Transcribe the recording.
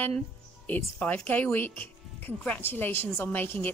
It's 5K week. Congratulations on making it.